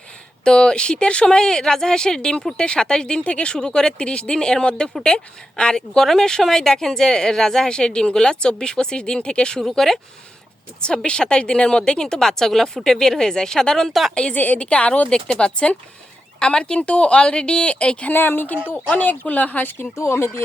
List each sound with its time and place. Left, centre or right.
0.4 s speech: centre
9.6 s speech: centre
10.8 s speech: centre
14.3 s a woman's voice: left
18.1 s speech: left
20.0 s speech: left